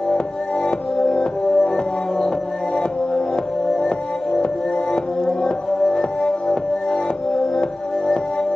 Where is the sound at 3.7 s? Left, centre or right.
Centre.